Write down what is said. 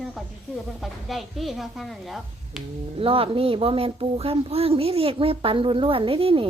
พิ่นก็สิซื้อเพิ่นก็สิได้ตี้เท่านั้นแหล้ว รอบนี้บ่แม่นปูคำพ้องนี่เรียกแม่ปันล้วนๆได้ดินี่